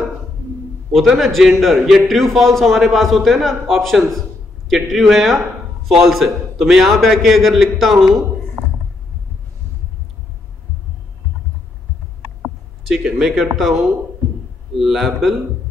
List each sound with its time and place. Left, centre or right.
0.9 s a man's voice: centre
8.6 s a sound: right
12.8 s a man's voice: centre